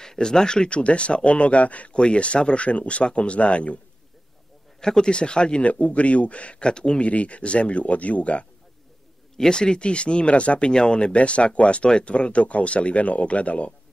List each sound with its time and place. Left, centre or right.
0.0 s speech: left
0.7 s speech: left
2.0 s speech: left
4.7 s speech: centre
5.1 s speech: left
5.6 s speech: left
6.6 s speech: left
7.0 s speech: left
9.5 s speech: left
10.7 s speech: left
11.1 s speech: left